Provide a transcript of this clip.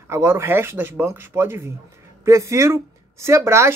Agora o resto das bancas pode vir. Prefiro Cebraspe.